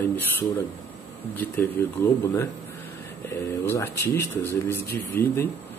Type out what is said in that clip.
Emissora de TV Globo, né? Os artistas, eles dividem.